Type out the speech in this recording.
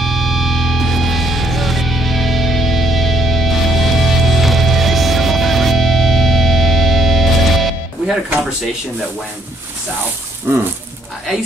We had a conversation that went south. I used